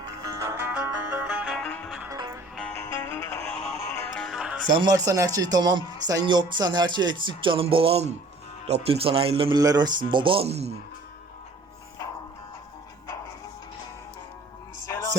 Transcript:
Sen varsan her şey tamam. Sen yoksan her şey eksik canım babam. Rabbim sana hayırlı ömürler versin babam.